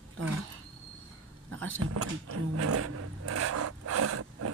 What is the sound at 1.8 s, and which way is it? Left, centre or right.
Speech, right.